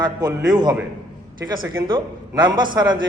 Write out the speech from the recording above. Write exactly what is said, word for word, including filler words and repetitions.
করলেও হবে, ঠিক আছে? কিন্তু নাম্বার ছাড়া যে।